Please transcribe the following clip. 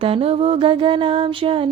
తనువు గగనాంశ.